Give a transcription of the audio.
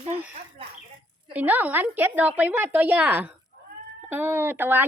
ไอ้น้องอันเก็บดอกไปวัดตวยย่า เออ ตะวา